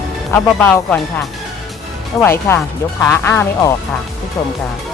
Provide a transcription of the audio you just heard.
เอาเบาๆก่อนค่ะ ไม่ไหวค่ะ เดี๋ยวขาอ้าไม่ออกค่ะผู้ชมค่ะ